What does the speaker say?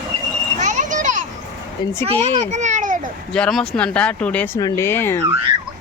ఇన్సికి జ్వరం వస్తుందంట 2 డేస్ నుండి.